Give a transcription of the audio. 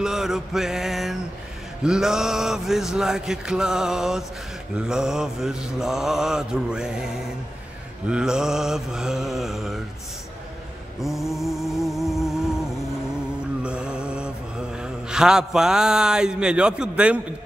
Lot of pain. Love is like a cloud. Love is like the rain. Love hurts. Ooh, love hurts. Rapaz, melhor que o Dan.